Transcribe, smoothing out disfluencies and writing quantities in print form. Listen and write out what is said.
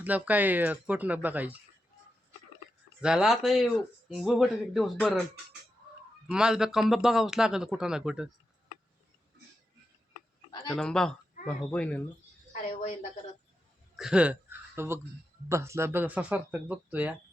मतलब काय कुठनं बघायची झाला आता हे वट एक दिवस बरं मला बघ कंब बघावंच लागेल कुठं ना कुठं. चला मग भाऊ भाऊ बहिणींना. अरे वहिंदा करत. बघ बसला बघ, सार्थक बघतो या.